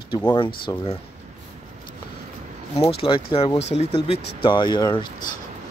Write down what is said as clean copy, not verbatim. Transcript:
51, so yeah. Most likely I was a little bit tired.